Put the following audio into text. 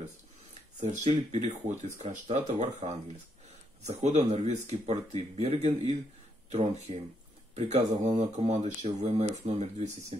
Совершили переход из Кронштадта в Архангельск, заходом в норвежские порты Берген и Тронхейм. Приказом главнокомандующего ВМФ номер 270.